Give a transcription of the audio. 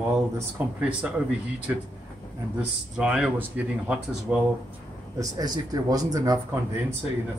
While this compressor overheated and this dryer was getting hot as well, it's as if there wasn't enough condenser in it.